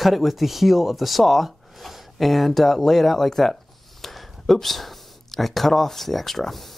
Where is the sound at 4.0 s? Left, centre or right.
Centre.